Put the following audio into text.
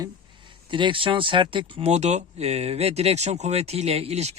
Direksiyon sertlik modu ve direksiyon kuvvetiyle ilişkili.